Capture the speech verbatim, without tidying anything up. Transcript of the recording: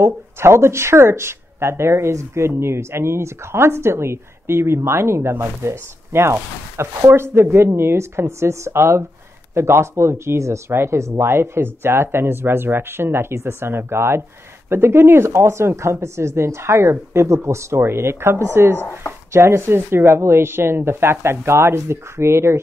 Tell the church that there is good news, and you need to constantly be reminding them of this. Now, of course, the good news consists of the gospel of Jesus, right? His life, his death, and his resurrection, that he's the Son of God. But the good news also encompasses the entire biblical story. It encompasses Genesis through Revelation, the fact that God is the creator.